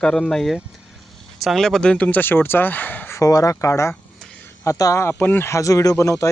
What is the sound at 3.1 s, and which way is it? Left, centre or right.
Speech, left.